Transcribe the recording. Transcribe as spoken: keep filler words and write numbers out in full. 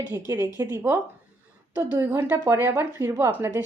ঢেকে রেখে দিব। তো দুই ঘন্টা পরে আবার ফিরবো আপনাদের।